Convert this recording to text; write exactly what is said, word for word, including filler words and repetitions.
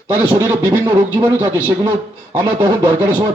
তাদের শরীরে বিভিন্ন রোগ জীবাণু থাকে, সেগুলো আমরা তখন দরকারের সময়।